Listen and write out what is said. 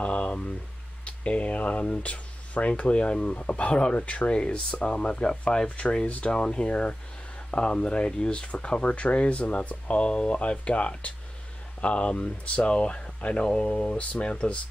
And frankly, I'm about out of trays. I've got 5 trays down here that I had used for cover trays, and that's all I've got. So I know Samantha's